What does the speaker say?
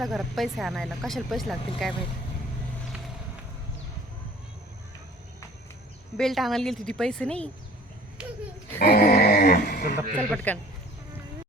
घरात पैसे आणायला कशाला पैसे लागतील काय माहित. बेल्ट आणायला गेली ती पैसे नाही. चल पटकन.